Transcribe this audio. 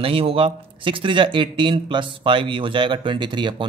नहीं होगा। 6 3 जा 18 प्लस 5 ये हो जाएगा 23 अपॉन।